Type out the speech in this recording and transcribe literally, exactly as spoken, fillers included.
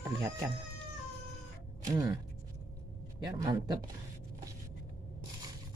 Perlihatkan. Hmm. Biar mantep.